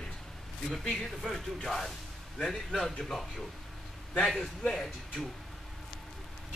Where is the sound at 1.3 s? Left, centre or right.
Centre.